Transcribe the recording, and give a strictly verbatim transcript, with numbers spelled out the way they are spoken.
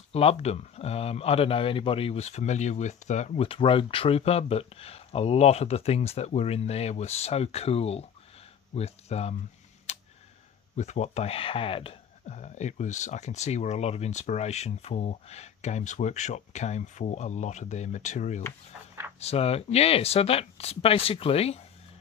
Loved them. Um, I don't know anybody was familiar with uh, with Rogue Trooper, but a lot of the things that were in there were so cool with um, with what they had. Uh, it was, I can see where a lot of inspiration for Games Workshop came for a lot of their material. So yeah, so that's basically.